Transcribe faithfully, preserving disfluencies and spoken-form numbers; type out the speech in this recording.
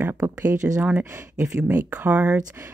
Scrapbook pages on it, if you make cards.